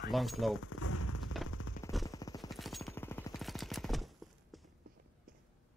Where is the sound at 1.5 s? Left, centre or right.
Left.